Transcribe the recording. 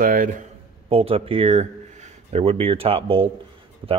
Side bolt up here, there would be your top bolt, but that